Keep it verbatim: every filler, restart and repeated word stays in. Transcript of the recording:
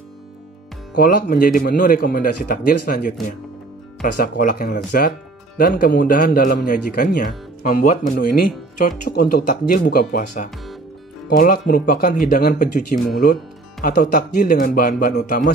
Kolak menjadi menu rekomendasi takjil selanjutnya. Rasa kolak yang lezat dan kemudahan dalam menyajikannya membuat menu ini cocok untuk takjil buka puasa. Kolak merupakan hidangan pencuci mulut atau takjil dengan bahan-bahan utama.